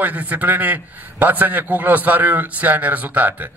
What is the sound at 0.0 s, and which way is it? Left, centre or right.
A man's voice, right.